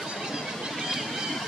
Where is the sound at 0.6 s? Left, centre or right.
Centre.